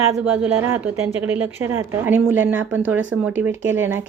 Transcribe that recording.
आजूबाजूला राहतो त्यांच्याकडे लक्ष राहतं आणि मुलांना आपण थोडंसं मोटिवेट केलं ना.